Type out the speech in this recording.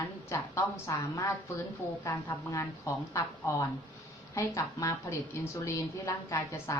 จะต้องสามารถฟื้นฟูการทำงานของตับอ่อน ให้กลับมาผลิตอินซูลินที่ร่างกายจะสา